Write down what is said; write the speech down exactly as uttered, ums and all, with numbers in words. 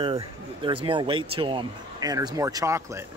There's more weight to them and there's more chocolate.